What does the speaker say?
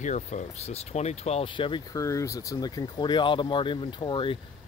Here, folks, this 2012 Chevy Cruze, it's in the Concordia Automart inventory.